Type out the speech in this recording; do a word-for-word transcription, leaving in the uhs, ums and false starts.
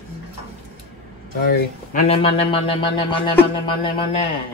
Sorry. Money, money, money, money, money, money, money, money.